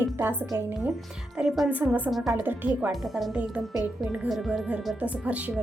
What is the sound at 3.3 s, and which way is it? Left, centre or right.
Speech, centre.